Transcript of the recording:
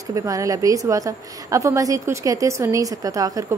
का पैमाना लबरेज हुआ था। अब वो मज़ीद कुछ कहते सुन नहीं सकता था। आखिर को।